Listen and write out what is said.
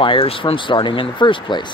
Fires from starting in the first place.